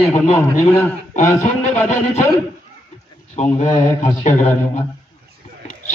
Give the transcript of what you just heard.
Kono, nimina, songde badianichim? Songde Khasiagrani ong·a.